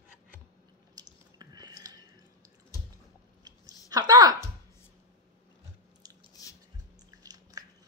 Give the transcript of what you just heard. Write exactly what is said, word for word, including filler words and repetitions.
好的。